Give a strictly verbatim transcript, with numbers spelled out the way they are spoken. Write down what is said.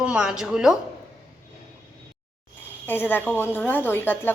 মাছগুলো। এই যে দেখো বন্ধুরা, দই কাতলা।